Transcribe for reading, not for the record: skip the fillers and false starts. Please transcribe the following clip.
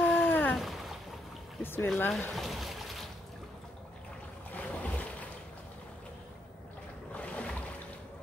Bismillah.